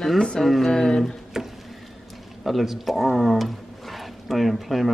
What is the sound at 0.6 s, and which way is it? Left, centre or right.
Speech, centre.